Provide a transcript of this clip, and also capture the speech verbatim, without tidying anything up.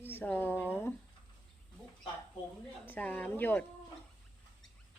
สอง สามหยด